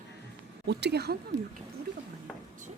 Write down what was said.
어떻게 하나 이렇게 뿌리가 많이 났지?